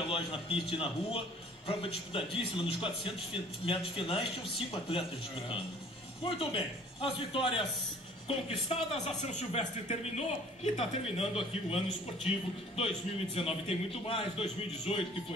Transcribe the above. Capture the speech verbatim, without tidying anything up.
Relógio na pista e na rua, prova disputadíssima, nos quatrocentos metros finais tinham cinco atletas disputando. É. Muito bem, as vitórias conquistadas, a São Silvestre terminou e está terminando aqui o ano esportivo. dois mil e dezenove tem muito mais, dois mil e dezoito que foi